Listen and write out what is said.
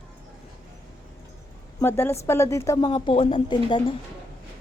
Madalas pala dito mga puon ang tinda na.